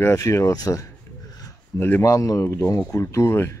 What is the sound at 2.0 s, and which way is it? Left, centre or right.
Speech, left.